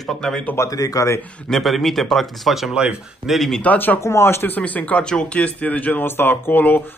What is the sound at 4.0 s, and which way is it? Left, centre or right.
Speech, left.